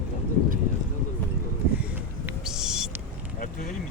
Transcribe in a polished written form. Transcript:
Ertuğ vereyim mi?